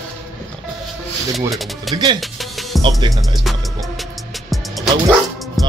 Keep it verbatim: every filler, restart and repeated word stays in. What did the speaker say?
देखो रे कबूतर दिख गए, अब देखना गाइस मैं आपको। अब भाई।